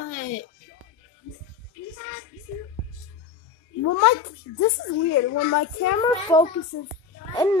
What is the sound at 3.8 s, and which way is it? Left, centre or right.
A woman's voice, left.